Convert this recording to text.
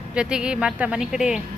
ಜೊತೆಗೆ ಮತ್ತು ಮನೆ ಕಡೆ.